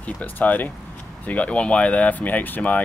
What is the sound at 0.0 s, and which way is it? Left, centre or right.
Speech, left.